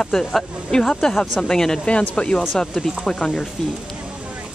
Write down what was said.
You have to have something in advance, but you also have to be quick on your feet.